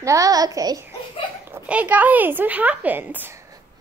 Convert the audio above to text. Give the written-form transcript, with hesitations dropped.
No, okay. Hey guys, what happened?